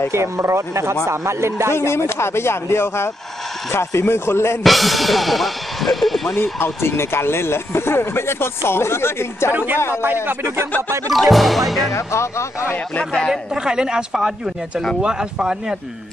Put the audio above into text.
เกมรถนะครับสามารถเล่นได้ เครื่องนี้มันขาดไปอย่างเดียวครับ ขาดฝีมือคนเล่น ผมว่านี่เอาจริงในการเล่นเลย ไม่ได้ทดสอบเลย จริงจัง ไปดูเกมต่อไปดีกว่าไปดูเกมต่อไปไปดูเกมต่อไปกัน ครับออกออกออก ถ้าใครเล่นแอสฟาร์อยู่เนี่ยจะรู้ว่าแอสฟาร์เนี่ย